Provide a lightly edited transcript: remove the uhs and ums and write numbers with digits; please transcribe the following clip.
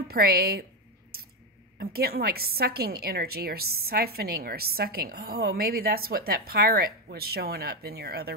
Pray. I'm getting like sucking energy or siphoning or sucking. Oh, maybe that's what that pirate was showing up in your other